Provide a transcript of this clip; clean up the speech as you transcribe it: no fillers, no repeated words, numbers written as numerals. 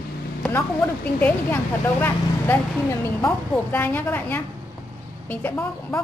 Nó không có được tinh tế như cái hàng thật đâu các bạn. Đây, khi mà mình bóc hộp ra nhá các bạn nhá. Mình sẽ bóc.